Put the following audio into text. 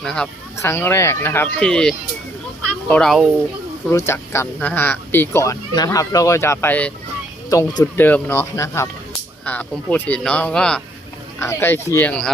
นะครับ ครั้งแรกนะครับที่ เรา รู้จักกันนะฮะปีก่อนนะครับเราก็จะไป ตรงจุดเดิมเนาะนะครับ ผมพูดผิดเนาะก็ ใกล้เคียง